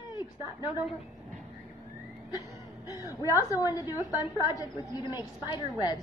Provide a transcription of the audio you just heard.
Stop. No, don't go. We also wanted to do a fun project with you to make spider webs.